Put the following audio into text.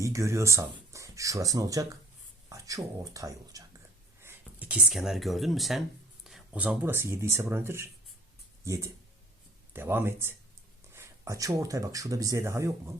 Görüyorsan şurası ne olacak? Açı ortay olacak. İkizkenar gördün mü sen? O zaman burası 7 ise burası nedir? 7. Devam et. Açı ortay bak şurada bir Z daha yok mu?